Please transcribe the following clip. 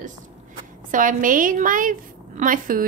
So I made my food.